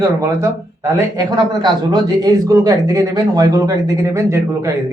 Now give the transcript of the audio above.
করবেন বলেন তো? তাহলে এখন আপনার কাজ হলো যে এক্স গুলোকে একদিকে নেবেন, ওয়াই গুলোকে একদিকে নেবেন, জেড গুলোকে একদিকে।